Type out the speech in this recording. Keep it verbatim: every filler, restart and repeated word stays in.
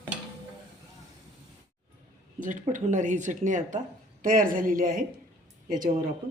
झटपट होणारी ही चटणी आता तयार झालेली आहे. याच्यावर आपण.